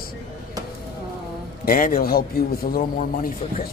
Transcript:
And it'll help you with a little more money for Christmas.